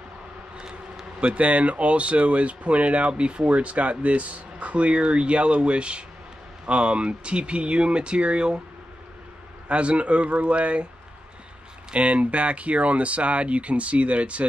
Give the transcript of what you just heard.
But then also, as pointed out before, it's got this clear yellowish TPU material as an overlay. And back here on the side, you can see that it says